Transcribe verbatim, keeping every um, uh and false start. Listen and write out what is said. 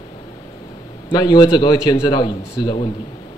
那因为这个会牵涉到隐私的问题。